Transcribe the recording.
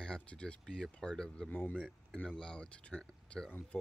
I have to just be a part of the moment and allow it to unfold.